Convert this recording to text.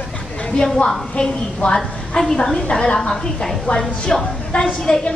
明皇天艺团，啊，希望恁逐个人嘛去共伊观赏，但是咧。